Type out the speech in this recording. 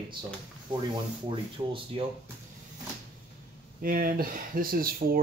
So 4140 tool steel. And this is for